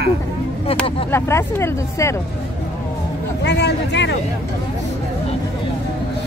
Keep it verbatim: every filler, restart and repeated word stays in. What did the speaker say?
La frase del dulcero. La frase del dulcero.